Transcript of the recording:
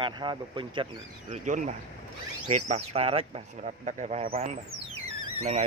បាទហើយបើពេញចិត្តរថយន្តបាទភេទបាទ Starex បាទសម្រាប់ដឹកអីវ៉ាវ៉ាន់បាទហ្នឹងហើយ។